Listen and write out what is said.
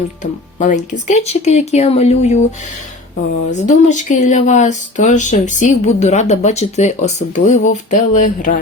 Там маленькі скетчики, які я малюю, задумочки для вас. Тож всіх буду рада бачити, особливо в Телеграмі.